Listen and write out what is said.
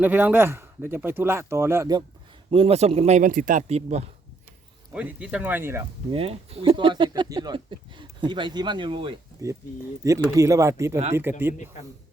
นะพี่น้องเด้อเดี๋ยวจะไปธุระต่อแล้วเดี๋ยวมื้อมาส่งกันไหมมันสิตาติดบ่ โอ้ยติดจังหน่อยนี่แหล้ว เนี่ย อุ้ยตัวสิติดรถสีไปสีมันอยู่มุ้ย ติดลูกพี่แล้วว่าติดมันติดก็ติด